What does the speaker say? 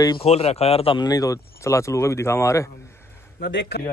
खोल रखा यार, तो हमने नहीं तो चला चलूगा भी दिखा हमारे। ना देखा।